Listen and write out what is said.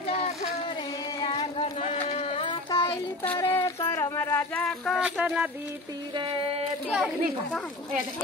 घरे आंगना काइली तरे करम राजा कस नदी तीरे।